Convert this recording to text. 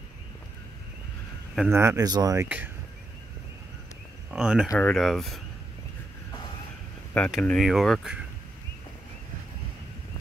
And that is like unheard of back in New York.